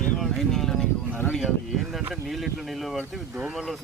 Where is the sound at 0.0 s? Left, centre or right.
Centre.